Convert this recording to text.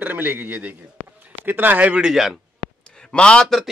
मिलेगी। ये देखिए कितना हैवी डिजाइन, मात्र।